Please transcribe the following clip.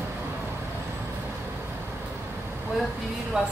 Puedo escribirlo.